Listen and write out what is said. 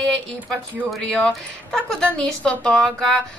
Je ipak jurio. Tako da ništa od toga.